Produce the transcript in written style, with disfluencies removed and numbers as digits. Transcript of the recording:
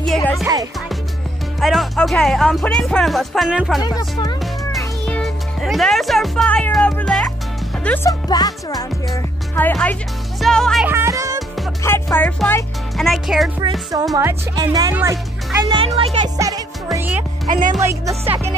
Yeah, guys, hey. I don't, okay, put it in front of us, put it in front of us. There's a fire and there's our fire over there. There's some bats around here. So I had a pet firefly and I cared for it so much, and then I set it free, and then like the second